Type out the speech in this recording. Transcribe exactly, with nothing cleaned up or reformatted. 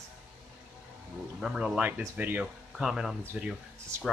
Remember to like this video, comment on this video, subscribe.